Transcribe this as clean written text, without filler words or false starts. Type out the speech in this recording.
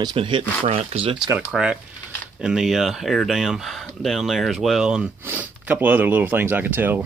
It's been hit in the front because it's got a crack in the air dam down there as well, and a couple other little things I could tell.